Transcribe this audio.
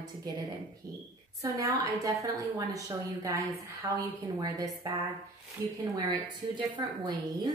To get it in pink. So now I definitely want to show you guys how you can wear this bag. You can wear it two different ways.